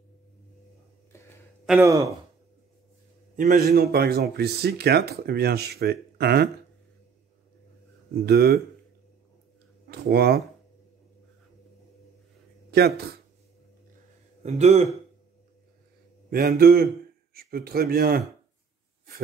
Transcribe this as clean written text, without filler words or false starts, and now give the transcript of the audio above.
Alors, imaginons par exemple ici 4, eh bien je fais 1, 2, 3, 4, 2. Bien 2, je peux très bien